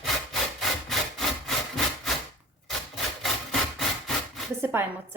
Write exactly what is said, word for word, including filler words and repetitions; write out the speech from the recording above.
Висипаємо це.